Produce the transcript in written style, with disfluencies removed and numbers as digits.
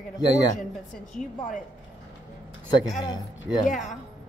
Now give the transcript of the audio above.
Of origin, but since you bought it second hand, yeah.